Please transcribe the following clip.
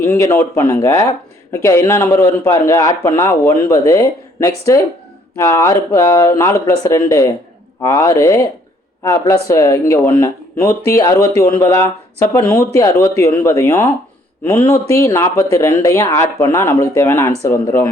இங்கே நோட் பண்ணுங்க. ஓகே, என்ன நம்பர் வரும்னு பாருங்கள். ஆட் பண்ணால் 9. நெக்ஸ்ட்டு 6, 4 + 2 6, ப்ளஸ் இங்கே 1, 169ஆ? ஸோ அப்போ 169ஐயும் 342ஐயும் ஆட் பண்ணால் நம்மளுக்கு தேவையான ஆன்சர் வந்துடும்.